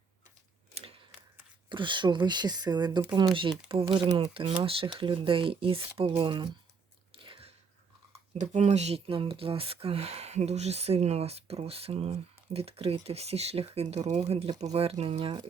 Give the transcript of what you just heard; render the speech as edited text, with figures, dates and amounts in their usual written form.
Прошу вищі сили, допоможіть повернути наших людей із полону. Допоможіть нам, будь ласка, дуже сильно вас просимо відкрити всі шляхи, дороги для повернення.